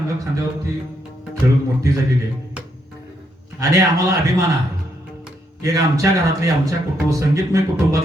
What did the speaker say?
खांद्यावरती खेळून मोठी झालेली आहे आणि आम्हाला अभिमान आहे की एक आमच्या घरातली, आमच्या कुटुंब, संगीतमय कुटुंबात.